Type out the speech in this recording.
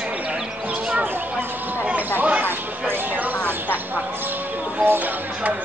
Why don't you put that in your back pocket or in your back pocket?